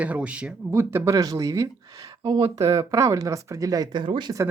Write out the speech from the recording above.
Гроші. Будьте бережливі, от, правильно розподіляйте гроші. Це не